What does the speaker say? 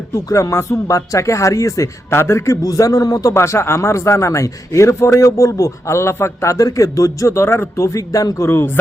টুকরা মাসুম বাচ্চাকে হারিয়েছে, তাদেরকে বোঝানোর মতো ভাষা আমার জানা নাই। এরপরেও বলবো, আল্লাহ পাক তাদেরকে ধৈর্য ধরার তৌফিক দান করুক।